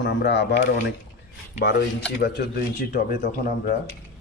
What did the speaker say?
আমরা আবার অনেক 12 ইঞ্চি বা 14 ইঞ্চি টবে তখন আমরা